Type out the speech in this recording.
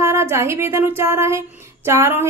जाहि वेदन उचारा है। चारों।